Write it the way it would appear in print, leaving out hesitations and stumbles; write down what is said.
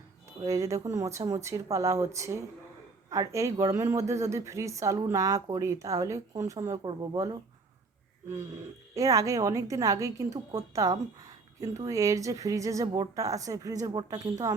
তো এই যে দেখুন মোছামুছির পালা হচ্ছে। আর এই গরমের মধ্যে যদি ফ্রিজ চালু না করি তাহলে কোন সময় করব বলো? এর আগে অনেক দিন আগেই কিন্তু করতাম, কিন্তু এর যে ফ্রিজের যে বোর্ডটা আছে, ফ্রিজের বোর্ডটা কিন্তু।